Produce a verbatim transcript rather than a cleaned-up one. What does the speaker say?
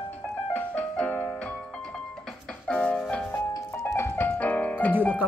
Could you look up